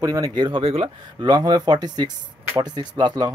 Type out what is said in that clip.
পরিমাণে গের হবে এগুলো। লং হবে 46 প্লাস লং।